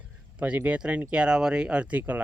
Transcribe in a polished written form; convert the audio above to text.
પછી બે ત્રણ ક્યારા વળી અડધી કલાક.